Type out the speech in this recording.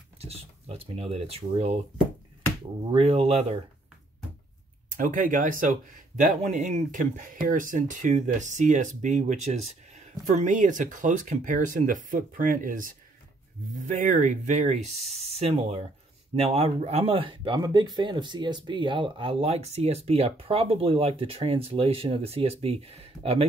Just lets me know that it's real, real leather. Okay, guys, so that one in comparison to the CSB, which is, for me, it's a close comparison. The footprint is very, very similar. Now, I'm a big fan of CSB. I like CSB. I probably like the translation of the CSB.